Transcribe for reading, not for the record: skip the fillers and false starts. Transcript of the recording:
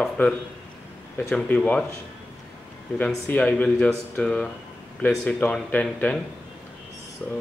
After HMT watch, you can see I will just place it on 1010. So.